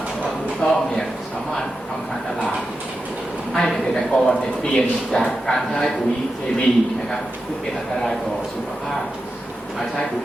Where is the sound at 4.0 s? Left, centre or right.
Centre.